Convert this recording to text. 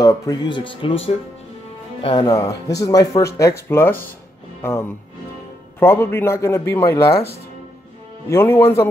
Previews exclusive. And this is my first XPlus. Probably not going to be my last. The only ones I'm